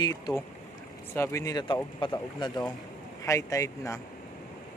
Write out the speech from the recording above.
Dito, sabi nila taob pataob na daw. High tide na.